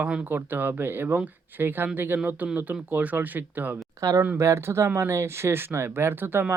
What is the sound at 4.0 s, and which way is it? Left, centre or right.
Speech, right.